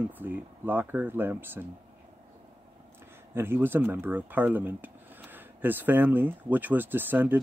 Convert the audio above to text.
Fleet, Locker Lampson, and he was a member of Parliament. His family, which was descended